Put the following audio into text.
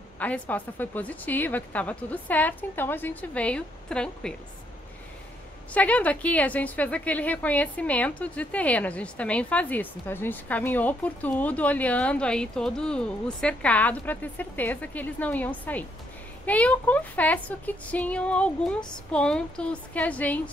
A resposta foi positiva, que estava tudo certo, então a gente veio tranquilos. Chegando aqui, a gente fez aquele reconhecimento de terreno, a gente também faz isso. Então a gente caminhou por tudo, olhando aí todo o cercado para ter certeza que eles não iam sair. E aí eu confesso que tinham alguns pontos que a gente